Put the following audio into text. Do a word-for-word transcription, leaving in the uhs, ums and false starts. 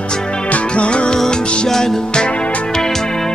Come shining.